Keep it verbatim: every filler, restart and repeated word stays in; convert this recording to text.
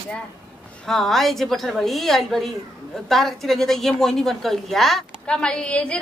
हाँ, ये जे बैठल बड़ी आइल बड़ी तार के चले त ये मोहिनी बन कैलिया। का माई ये जे।